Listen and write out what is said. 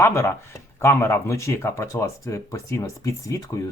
Камера вночі, яка працювала постійно з підсвіткою.